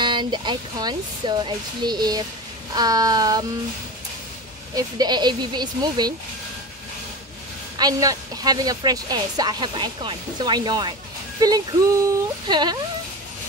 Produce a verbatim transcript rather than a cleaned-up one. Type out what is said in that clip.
And the aircon. So actually if um if the A A V V is moving, I'm not having a fresh air, so I have aircon. So why not? Feeling cool.